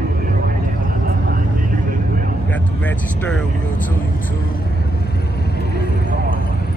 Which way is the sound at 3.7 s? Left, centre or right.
Left.